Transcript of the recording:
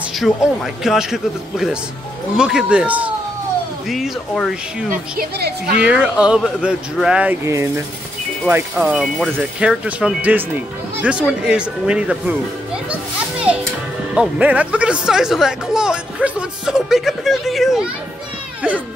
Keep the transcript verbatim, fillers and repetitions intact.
It's true. Oh my gosh, look at this. Look at this. Look at this. These are huge. Let's give it a try. Year of the Dragon. Like, um, what is it? Characters from Disney. This one is Winnie the Pooh. This looks epic. Oh man, look at the size of that claw. Crystal, it's so big compared to you. This is